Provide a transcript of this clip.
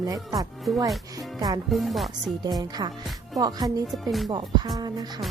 และตัดด้วยการหุ้มเบาะสีแดงค่ะ เบาะคันนี้จะเป็นเบาะผ้านะคะ